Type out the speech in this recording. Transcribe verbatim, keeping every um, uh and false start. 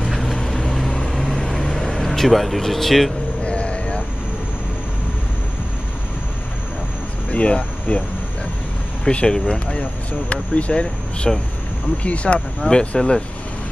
What you about to do? Just chill? Yeah, yeah. Yeah, yeah. Appreciate it, bro. Oh, yeah, for sure, bro. Appreciate it. For sure. I'm gonna keep shopping, bro. Bet, say less.